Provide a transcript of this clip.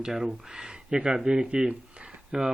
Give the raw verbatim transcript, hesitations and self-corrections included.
ఇక దీనికి.